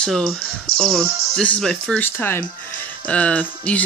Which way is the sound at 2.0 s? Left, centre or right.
Left.